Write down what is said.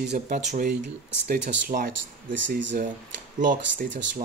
Is a battery status light. This is a lock status light.